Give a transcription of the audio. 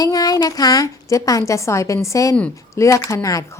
ง่ายๆนะคะ เจ๊ปานจะซอยเป็นเส้น เลือกขนาด